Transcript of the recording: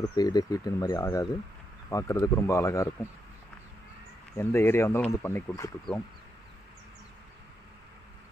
Fade heat இந்த மாதிரி ஆகாது. பார்க்குறதுக்கு ரொம்ப அழகாக இருக்கும். எந்த ஏரியா இருந்தாலும் வந்து பண்ணி கொடுத்துட்ருக்குறோம்.